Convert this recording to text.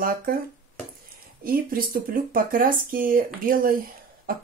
Лака и приступлю к покраске белой.